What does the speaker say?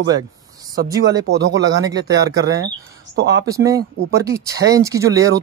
bag सब्जी वाले पौधों को लगाने के लिए तैयार कर रहे हैं तो आप इसमें ऊपर की 6 इंच की जो लेयर होती